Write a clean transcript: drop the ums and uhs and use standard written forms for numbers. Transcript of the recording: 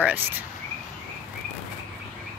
Forest.